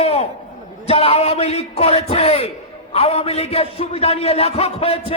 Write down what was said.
যারা আওয়ামী লীগ করেছে, আওয়ামী লীগের সুবিধা নিয়ে লেখক হয়েছে।